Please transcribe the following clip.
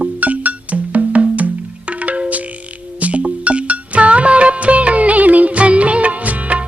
താമരപ്പെണ്ണെ നിൻ കണ്ണിൽ.